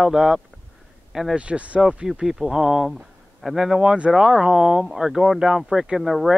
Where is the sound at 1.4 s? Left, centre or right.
Right.